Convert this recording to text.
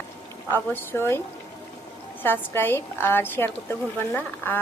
অবশ্যই সাবস্ক্রাইব আর শেয়ার করতে ভুলবেন না।